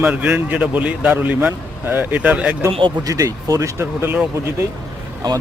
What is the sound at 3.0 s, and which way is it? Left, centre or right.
Speech, right.